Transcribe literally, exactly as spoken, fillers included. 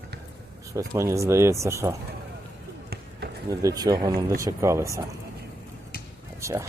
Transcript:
Щось мені здається, що ні до чого не дочекалися. Хоча.